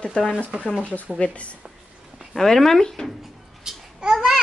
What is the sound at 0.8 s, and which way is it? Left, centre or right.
Speech, left.